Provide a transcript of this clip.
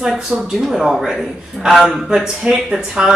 Like, so do it already. But take the time.